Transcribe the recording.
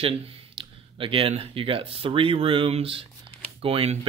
Again, you got three rooms going.